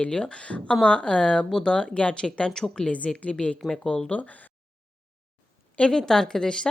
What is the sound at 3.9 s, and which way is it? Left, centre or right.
Speech, left.